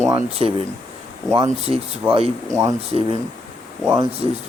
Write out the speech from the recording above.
17 16517 16।